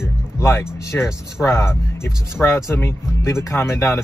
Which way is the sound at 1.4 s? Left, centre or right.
Left.